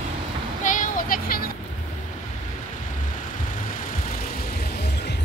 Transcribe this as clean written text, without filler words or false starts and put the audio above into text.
没有，我在看那个。